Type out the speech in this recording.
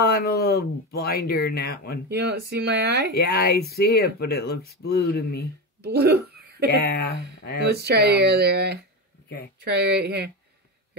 I'm a little blinder in that one. You don't see my eye? Yeah, I see it, but it looks blue to me. Blue? Yeah. Let's try your other eye. Okay. Try right here.